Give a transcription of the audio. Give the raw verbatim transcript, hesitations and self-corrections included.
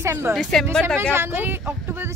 दिसंबर तक है आपको? जनवरी, अक्टूबर।